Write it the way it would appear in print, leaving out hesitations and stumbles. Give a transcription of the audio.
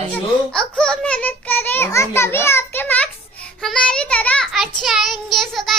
और खूब मेहनत करें और तभी आपके मार्क्स हमारी तरह अच्छे आएंगे। सो।